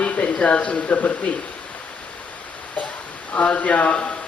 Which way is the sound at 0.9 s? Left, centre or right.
Left.